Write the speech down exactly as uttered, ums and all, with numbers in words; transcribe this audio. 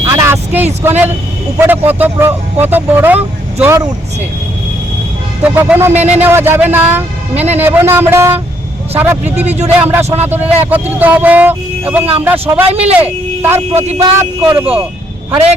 আর আজকে ইসকনের উপরে কত কত বড় জ্বর উঠছে, তো কখনো মেনে নেওয়া যাবে না, মেনে নেব না আমরা। সারা পৃথিবী জুড়ে আমরা সনাতনীরা একত্রিত হব এবং আমরা সবাই মিলে তার প্রতিবাদ করব। হরে।